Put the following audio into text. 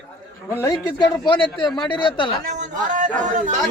ಒಂದು line ಕಿತ್ಕೊಂಡ್ರೆ phone ಎತ್ತಿ ಮಾಡಿರಿ ಅಂತಲ್ಲ.